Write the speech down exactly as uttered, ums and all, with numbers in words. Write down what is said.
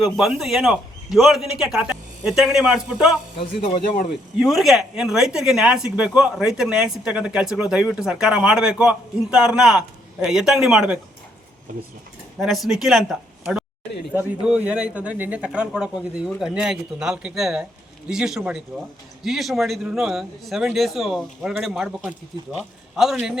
ಇವಾಗ ಬಂದು ಏನೋ ಏಳು ದಿನಕ್ಕೆ ಖಾತೆ ಎತ್ತಂಗಡಿ ಮಾಡಿಸ್ಬಿಟ್ಟು ಕೆಲಸದಿಂದ ವಜಾ ಮಾಡ್ಬೇಕು. ಇವ್ರಿಗೆ ಏನು ರೈತರಿಗೆ ನ್ಯಾಯ ಸಿಗಬೇಕು. ರೈತರಿಗೆ ನ್ಯಾಯ ಸಿಗ್ತಕ್ಕಂಥ ಕೆಲಸಗಳು ದಯವಿಟ್ಟು ಸರ್ಕಾರ ಮಾಡಬೇಕು. ಇಂಥವ್ರನ್ನ ಎತ್ತಂಗಡಿ ಮಾಡಬೇಕು. ನನ್ನ ಹೆಸರು ನಿಖಿಲ್ ಅಂತ. ಸರ್, ಇದು ಏನಾಯ್ತಂದ್ರೆ ನಿನ್ನೆ ತಕರಾರು ಕೊಡೋಕೆ ಹೋಗಿದ್ದೆ. ಇವ್ರಿಗೆ ಅನ್ಯಾಯ ಆಗಿತ್ತು. ನಾಲ್ಕು ಎಕರೆ ರಿಜಿಸ್ಟ್ರ್ ಮಾಡಿದ್ರು. ರಿಜಿಸ್ಟ್ರ್ ಮಾಡಿದ್ರು ಸೆವೆನ್ ಡೇಸು ಒಳಗಡೆ ಮಾಡಬೇಕು ಅಂತ ಇತ್ತಿದ್ದು. ಆದರೂ ನಿನ್ನೆ.